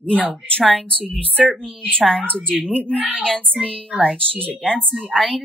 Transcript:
trying to usurp me, trying to do mutiny against me. Like, she's against me. I need